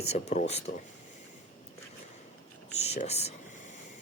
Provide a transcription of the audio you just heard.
Просто. Щас.